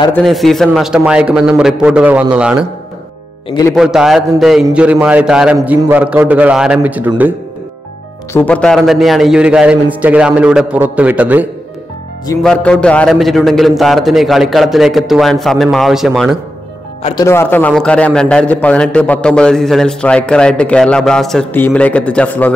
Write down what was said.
താരത്തിന് സീസൺ നഷ്ടമായേക്കുമെന്നും റിപ്പോർട്ടുകൾ വന്നതാണ്. എങ്കിലിപ്പോൾ താരത്തിന്റെ ഇഞ്ചുറി മാറി താരം ജിം വർക്കൗട്ടുകൾ ആരംഭിച്ചിട്ടുണ്ട്. സൂപ്പർ താരം തന്നെയാണ് ഈ ഒരു കാര്യം ഇൻസ്റ്റഗ്രാമിലൂടെ പുറത്തുവിട്ടത്. ജിം വർക്കൗട്ട് ആരംഭിച്ചിട്ടുണ്ടെങ്കിലും താരത്തിന് കളിക്കളത്തിലേക്ക് എത്തുവാൻ സമയം ആവശ്യമാണ്. അടുത്തൊരു വാർത്ത നമുക്കറിയാം, 2018-19 സീസണിൽ സ്ട്രൈക്കറായിട്ട് കേരള ബ്ലാസ്റ്റേഴ്സ് ടീമിലേക്ക് എത്തിച്ച.